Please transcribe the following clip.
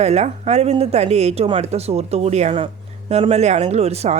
അരവിന്ദ് തന്റെ ഏറ്റവും അടുത്ത സുഹൃത്തു കൂടിയാണ്. നിർമ്മലയാണെങ്കിൽ ഒരു